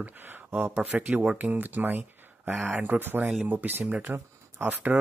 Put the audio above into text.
perfectly working with my Android phone and LimbopC emulator. After